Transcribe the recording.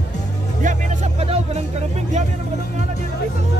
Diya pina siya padaw kanang pink diya pina makadaw nga na diya.